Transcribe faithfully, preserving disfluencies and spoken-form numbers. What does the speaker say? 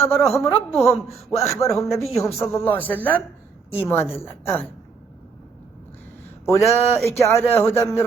Emarahum rabbuhum ve akhbarahum nebiyyuhum sallallahu aleyhi ve sellem iman ederler. Evet. Ulaike ala huden min.